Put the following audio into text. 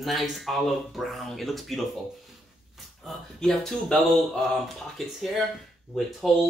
Nice olive brown. It looks beautiful. You have two bellow pockets here with holes.